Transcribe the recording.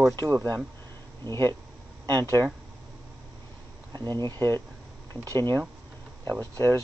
Two of them, and you hit enter, and then you hit continue. There's.